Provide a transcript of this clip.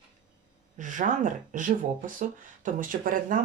Жанр живопису, тому що перед нами